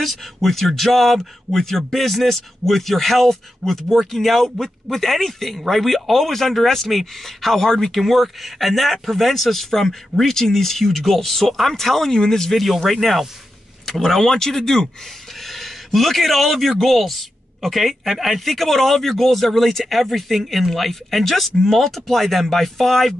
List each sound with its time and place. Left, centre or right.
0.0 s a man's voice: centre
12.1 s a man's voice: centre
12.5 s a man's voice: centre
15.4 s a sound: centre
16.8 s speech: centre